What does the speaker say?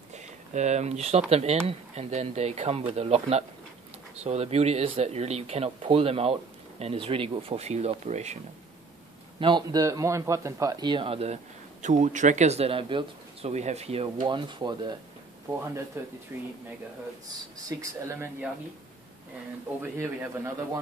You slot them in and then they come with a lock nut. So the beauty is that really you cannot pull them out, and it's really good for field operation. Now the more important part here are the two trackers that I built. So we have here one for the 433 megahertz 6 element Yagi, and over here we have another one.